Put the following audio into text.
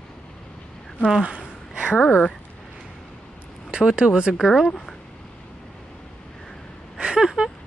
Oh, her. Toto was a girl?